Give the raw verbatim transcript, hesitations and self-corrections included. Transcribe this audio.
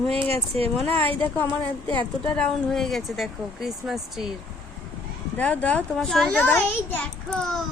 হয়ে গেছে মনে হয়। দেখো, আমার এত- এতটা রাউন্ড হয়ে গেছে, দেখো ক্রিসমাস ট্রির। দাও দাও, তোমার সরুটা দাও। এই দেখো।